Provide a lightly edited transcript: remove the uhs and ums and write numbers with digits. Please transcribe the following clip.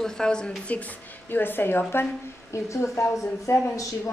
2006 USA Open. In 2007 she won.